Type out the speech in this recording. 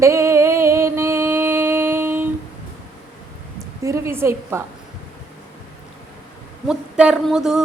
திருவிசைப்பா. முத்தர் முது.